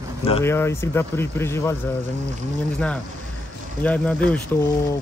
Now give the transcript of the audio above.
Да. Я всегда переживал за них. Я не знаю. Я надеюсь, что.